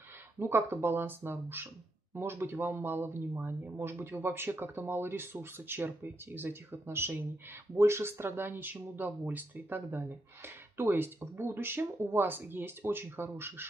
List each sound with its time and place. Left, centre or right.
0.4 s speech: right